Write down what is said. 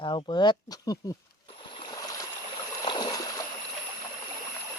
เอาเบิด